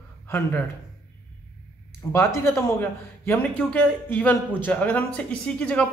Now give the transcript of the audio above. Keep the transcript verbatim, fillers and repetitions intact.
hundred. बात ही खत्म हो गया। ये हमने क्यों क्या इवन पूछा, अगर हमसे इसी की जगह।